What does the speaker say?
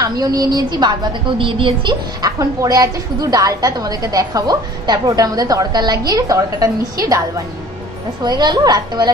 আমিও নিয়ে নিয়েছি, বাবাকেও দিয়ে দিয়েছি। এখন পড়ে আছে শুধু ডালটা, তোমাদেরকে দেখাবো। তারপর ওটার মধ্যে তড়কা লাগিয়ে তড়কাটা মিশিয়ে ডাল বানিয়ে ব্যাস হয়ে গেল। রাত্রেবেলা।